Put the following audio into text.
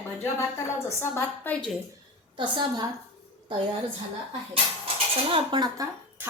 भज्या भाताला जसा भात पाहिजे तसा भात तयार झाला आहे. चला आपण आता.